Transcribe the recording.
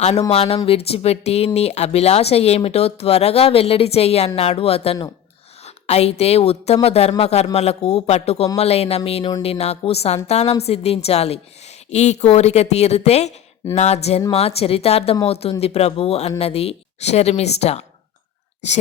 అనుమానం విడిచిపెట్టి నీ అభిలాష ఏమిటో త్వరగా వెల్లడి చెయ్యి అన్నాడు అతను. అయితే ఉత్తమ ధర్మకర్మలకు పట్టుకొమ్మలైన మీ నుండి నాకు సంతానం సిద్ధించాలి. ఈ కోరిక తీరితే నా జన్మ చరితార్థమవుతుంది ప్రభు అన్నది శర్మిష్ఠ.